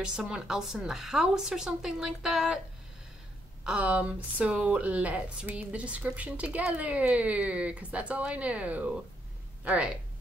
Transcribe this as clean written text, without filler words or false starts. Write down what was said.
There's someone else in the house or something like that. So let's read the description together, because that's all I know. All right.